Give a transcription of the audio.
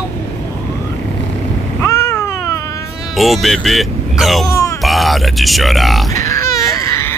O bebê não para de chorar.